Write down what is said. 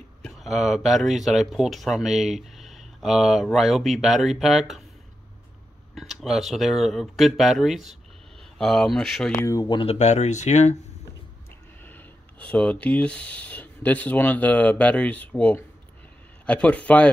Batteries that I pulled from a Ryobi battery pack. So they're good batteries. I'm going to show you one of the batteries here. So this is one of the batteries. Well, I put 5.